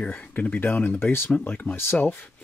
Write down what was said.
You're going to be down in the basement like myself.